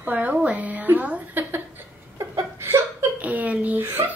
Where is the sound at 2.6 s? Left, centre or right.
Right.